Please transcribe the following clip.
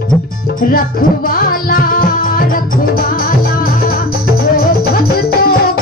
रखवाला रखवाला वो भक्तों।